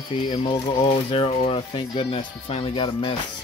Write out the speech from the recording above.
Emolga, oh, Zeraora, thank goodness we finally got a miss.